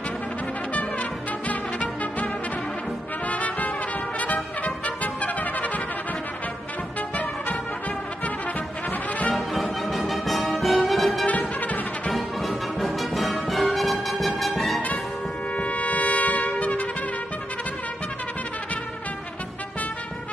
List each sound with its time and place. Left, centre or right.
1.5 s music: left
3.3 s music: left
4.8 s trumpet: left
9.3 s music: centre
11.2 s music: left
12.1 s music: centre
15.5 s trumpet: left